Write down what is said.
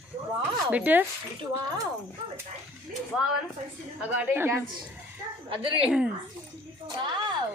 Bit.